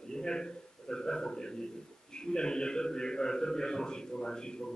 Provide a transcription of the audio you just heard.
E-mailt, tehát ezt be fogja hívni. És ugyanígy a többi azonosítónál is így fogunk.